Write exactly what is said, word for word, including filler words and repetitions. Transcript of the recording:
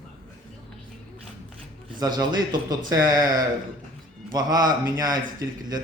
Зажали, тобто це вага міняється тільки для.